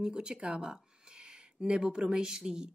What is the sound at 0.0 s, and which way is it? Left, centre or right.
Speech, right.